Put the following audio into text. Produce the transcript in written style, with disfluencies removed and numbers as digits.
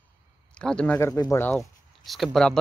कद में अगर कोई बड़ा हो इसके बराबर।